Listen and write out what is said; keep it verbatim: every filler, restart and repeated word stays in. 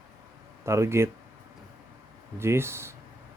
Target G's.